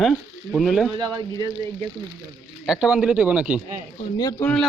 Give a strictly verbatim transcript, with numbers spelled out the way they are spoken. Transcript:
হ্যাঁ, পূর্ণ হলে একটা বান দিলে তো হইবো নাকি? নিয়ত পূর্ণ।